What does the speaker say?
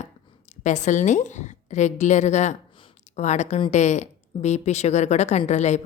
పెసల్ని రెగ్యులర్గా వాడుకుంటే BP, sugar కూడా కంట్రోల్ అయిపోతుంది.